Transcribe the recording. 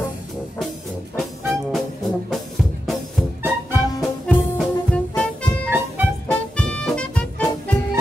(no speech)